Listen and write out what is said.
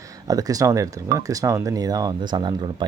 அது கிருஷ்ணா வந்து எடுத்துருக்கோம். கிருஷ்ணா வந்து நீ தான் வந்து சந்தானத்தோட.